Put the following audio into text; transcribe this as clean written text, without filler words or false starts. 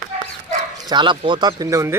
చాలా పూత పిందె ఉంది.